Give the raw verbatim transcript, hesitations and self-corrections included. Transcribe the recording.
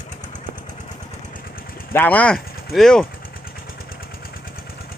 ด่ามา เร็ว